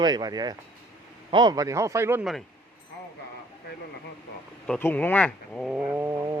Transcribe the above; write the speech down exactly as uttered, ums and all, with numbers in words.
ไว้บัดนี้ เฮาบัดนี้เฮาไฟล้นบ่นี่ เฮาก็ไฟล้นแล้วเฮาตอก ตัวทุ่งลงมาโอ้